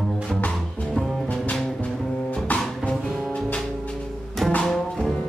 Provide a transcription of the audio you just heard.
(no speech)